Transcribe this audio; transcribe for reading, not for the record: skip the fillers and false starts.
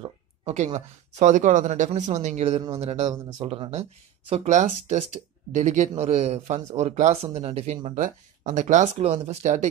ஓகேங்களா? ஸோ அதுக்கான அதோட டெஃபினேஷன் வந்து இங்கே எழுதுன்னு வந்து ரெண்டாவது வந்து நான் சொல்கிறேன் நான். So class test டெலிகேட்னு ஒரு கிளாஸ் வந்து நான் டிஃபைன் பண்ணுறேன். அந்த கிளாஸ்க்குள்ளே வந்து ஸ்டாட்டிக்.